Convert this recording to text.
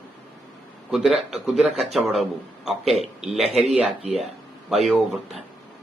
കുതിര കച്ചവടവും ഒക്കെ ലഹരിയാക്കിയ വയോവൃദ്ധൻ.